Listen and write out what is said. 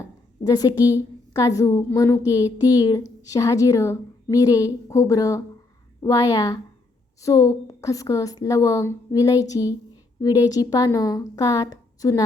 जसे की काजू, मनुके, तीळ, शहाजिरं, मिरे, खोबरं, वाया, सोप, खसखस, लवंग, विलायची, विड्याची पानं, कात, चुना.